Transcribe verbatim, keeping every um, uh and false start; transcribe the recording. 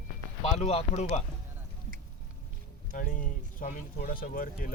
पालू आखडोबा. आणि स्वामींनी थोडंसं वर केलं.